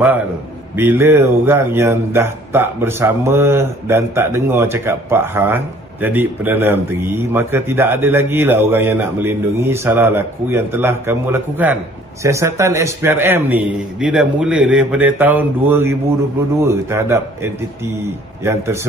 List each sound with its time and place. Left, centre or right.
0.7 s speech: centre